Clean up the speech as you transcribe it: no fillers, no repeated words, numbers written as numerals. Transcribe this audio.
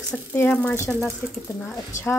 सकते हैं माशाल्लाह से कितना अच्छा।